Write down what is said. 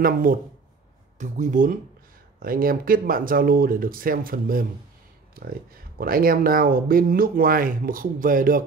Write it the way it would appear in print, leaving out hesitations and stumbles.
51 từ Q4. Anh em kết bạn Zalo để được xem phần mềm. Đấy. Còn anh em nào ở bên nước ngoài mà không về được.